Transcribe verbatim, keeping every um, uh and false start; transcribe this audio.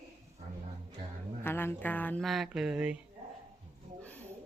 อลังการมาก อลังการมากเลย